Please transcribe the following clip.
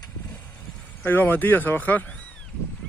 Ahí va Matías a bajar.